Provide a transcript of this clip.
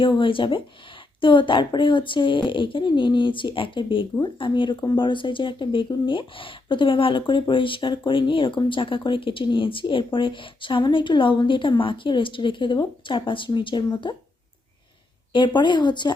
হয়ে যাবে। তো তারপরে হচ্ছে এইখানে নিয়ে নিয়েছি একটা বেগুন। আমি এরকম বড় সাইজের একটা বেগুন নিয়ে প্রথমে ভালো করে পরিষ্কার করে নিয়ে এরকম চাকা করে কেটে নিয়েছি। এরপরে সামান্য একটু লবণ দিয়ে এটা মাখিয়ে রেস্টে রেখে দেবো 4-5 মিনিটের মতো। এরপরে হচ্ছে